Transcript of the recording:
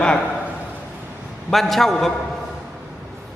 มาก บ้านเช่าครับ